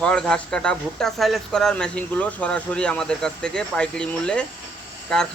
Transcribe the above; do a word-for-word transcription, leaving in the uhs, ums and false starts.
খড়, ঘাস কাটা, ভুট্টা সাইলেজ করার মেশিনগুলো সরাসরি আমাদের কাছ থেকে পাইকারি মূল্যে কারখানা।